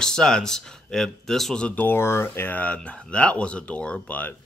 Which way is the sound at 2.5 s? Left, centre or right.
Centre.